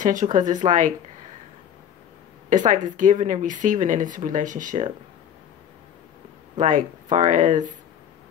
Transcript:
Potential, because it's like it's giving and receiving in this relationship. Like, far as